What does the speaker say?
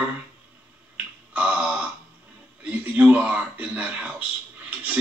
You are in that house.